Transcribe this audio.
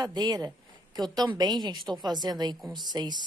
Que eu também, gente, estou fazendo aí com 6